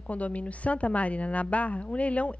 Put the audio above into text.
Condomínio Santa Marina, na Barra, um leilão